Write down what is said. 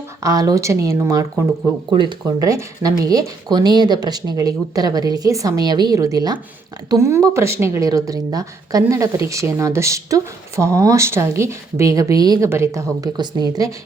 ಆಲೋಚನೆಯನ್ನು ಮಾಡಿಕೊಂಡು ಕುಳಿತುಕೊಂಡ್ರೆ ನಮಗೆ ಕೊನೆಯದ ಪ್ರಶ್ನೆಗಳಿಗೆ ಉತ್ತರ ಬರೀಲಿಕ್ಕೆ ಸಮಯವೇ ಇರುವುದಿಲ್ಲ. ತುಂಬ ಪ್ರಶ್ನೆಗಳಿರೋದ್ರಿಂದ ಕನ್ನಡ ಪರೀಕ್ಷೆಯನ್ನು ಆದಷ್ಟು ಫಾಸ್ಟಾಗಿ ಬೇಗ ಬೇಗ ಬರಿತಾ ಹೋಗಬೇಕು ಸ್ನೇಹಿತರೆ.